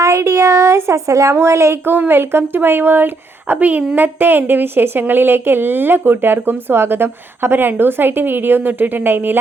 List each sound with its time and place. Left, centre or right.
0.0 s speech: right
1.4 s speech: right
1.8 s a woman's voice: right